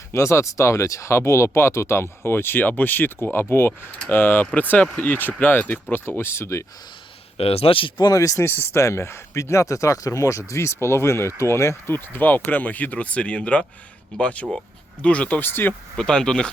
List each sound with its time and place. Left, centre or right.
0.1 s speech: left
5.9 s speech: left
7.9 s speech: left
8.2 s speech: left
8.4 s speech: left
11.9 s speech: left
15.4 s speech: left
16.0 s speech: centre